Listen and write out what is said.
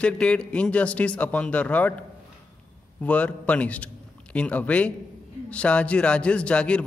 Inflicted injustice upon the Raut were punished. In a way, Shahaji Raje's Jagir.